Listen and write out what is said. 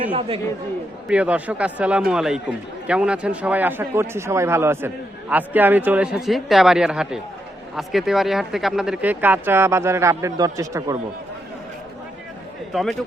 প্রিয় দর্শক, আসসালামু আলাইকুম। কেমন আছেন সবাই? আশা করছি সবাই ভালো আছেন। আজকে আমি চলে এসেছি তেবাড়িয়ার হাটে। আজকে তেবাড়িয়া হাট থেকে আপনাদেরকে কাঁচা বাজারের আপডেট দেওয়ার চেষ্টা করব। টমেটো।